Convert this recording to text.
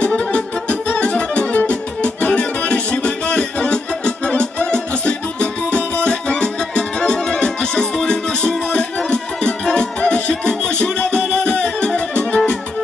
Mare, mare și mai mare, asta-i nuntă cu valoare, așa spune nașul mare și cu moșul la valoare.